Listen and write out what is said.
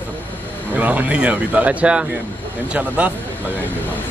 Programme नहीं है अभी तक। अच्छा। इंशाल्लाह 10 लगाएंगे।